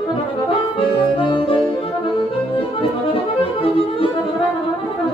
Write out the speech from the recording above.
(no speech)